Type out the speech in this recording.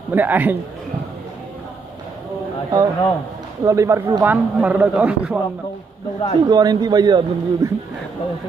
ម្នាក់ឯង អឺឡើយបាត់គ្រូវ៉ាន់មករដូវកគ្រូវ៉ាន់គ្រូវ៉ាន់ទី3ទៀត។